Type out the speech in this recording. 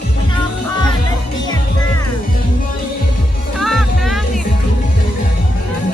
น้องพ่อและเสียงจ้า ชอบนะนี่